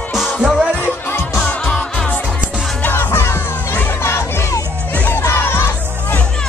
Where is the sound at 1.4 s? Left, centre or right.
Centre.